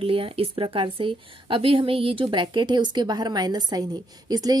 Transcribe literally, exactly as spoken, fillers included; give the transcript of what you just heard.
लिया इस प्रकार से। अभी हमें ये जो ब्रैकेट है उसके बाहर माइनस साइन है, इसलिए।